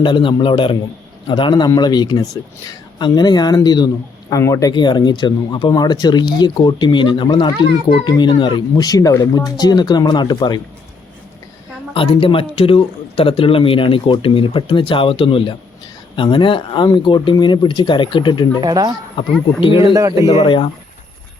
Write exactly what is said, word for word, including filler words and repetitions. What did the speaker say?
കണ്ടാലും നമ്മളവിടെ ഇറങ്ങും. അതാണ് നമ്മളെ വീക്ക്നെസ്. അങ്ങനെ ഞാൻ എന്ത് ചെയ്തു, അങ്ങോട്ടേക്ക് ഇറങ്ങിച്ചെന്നു. അപ്പം അവിടെ ചെറിയ കോട്ടിമീൻ, നമ്മുടെ നാട്ടിൽ നിന്ന് കോട്ടിമീൻ എന്ന് പറയും, മുഷി ഉണ്ടാവില്ല, മുജ്ജി എന്നൊക്കെ നമ്മുടെ നാട്ടിൽ പറയും. അതിന്റെ മറ്റൊരു തരത്തിലുള്ള മീനാണ് ഈ കോട്ടിമീൻ. പെട്ടെന്ന് ചാവത്തൊന്നുമില്ല. അങ്ങനെ ആ കോട്ടിമീനെ പിടിച്ച് കരക്കിട്ടിട്ടുണ്ട്. എടാ, അപ്പം കുട്ടികൾ എന്താ പറയുക.